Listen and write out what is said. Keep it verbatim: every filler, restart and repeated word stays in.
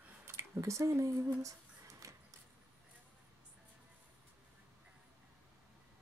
Lucas Savings.